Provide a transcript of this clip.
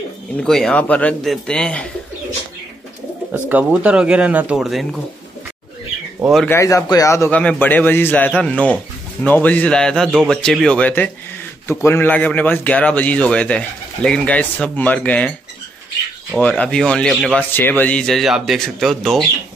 इनको यहाँ पर रख देते हैं, बस कबूतर वगैरह ना तोड़ दें इनको। और गाइज आपको याद होगा मैं बड़े बजीज लाया था, 9 बजीज लाया था, 2 बच्चे भी हो गए थे, तो कुल मिला के अपने पास 11 बजीज हो गए थे। लेकिन गाइज सब मर गए हैं और अभी ओनली अपने पास 6 बजीज है, आप देख सकते हो 2।